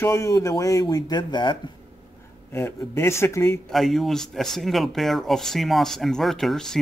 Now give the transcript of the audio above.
Show you the way we did that. Basically, I used a single pair of CMOS inverters,